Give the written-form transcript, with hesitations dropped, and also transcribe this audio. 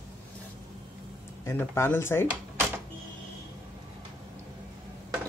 And the panel side.